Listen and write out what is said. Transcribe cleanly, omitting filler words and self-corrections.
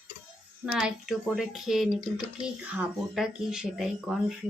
না একটু করে খেয়ে নি, কিন্তু কি খাবোটা কি সেটাই কনফিউজ।